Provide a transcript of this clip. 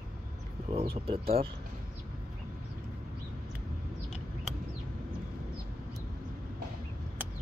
Lo vamos a apretar.